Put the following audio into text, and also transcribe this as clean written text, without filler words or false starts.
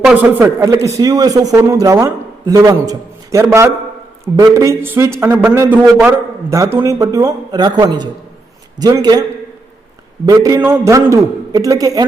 Copper sulphate એટલે કે CuSO4નું દ્રાવણ લેવાનું છે. ત્યારબાદ બેટરી, સ્વિચ અને બંને ધ્રુવો પર ધાતુની પટ્ટીઓ રાખવાની છે. જેમ કે બેટરીનો ધન ધ્રુવ એટલે કે